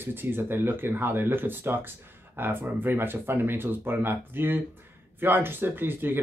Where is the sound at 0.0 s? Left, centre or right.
Right.